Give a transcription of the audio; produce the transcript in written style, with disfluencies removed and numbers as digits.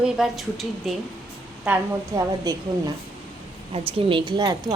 এবার ছুটির দিন, তার মধ্যে আবার দেখুন না আজকে মেঘলা এত।